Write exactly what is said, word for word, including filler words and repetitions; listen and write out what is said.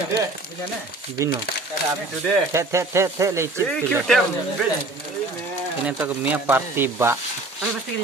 Bino. The the the the le chip. Ini to mia party ba.